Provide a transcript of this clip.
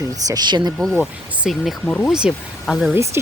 Ще не було сильних морозів, але листя.